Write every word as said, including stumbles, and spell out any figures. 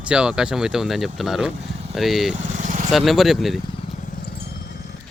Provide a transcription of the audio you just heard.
ఇచ్చే అవకాశం అయితే ఉందని చెప్తున్నారు. మరి సార్, నెంబర్ చెప్పినది.